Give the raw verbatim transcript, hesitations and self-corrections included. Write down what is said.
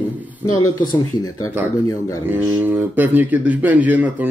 No ale to są Chiny, tak? Tak. Tego nie ogarniesz. Pewnie kiedyś będzie, natomiast